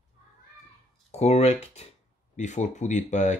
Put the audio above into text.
Correct before put it back.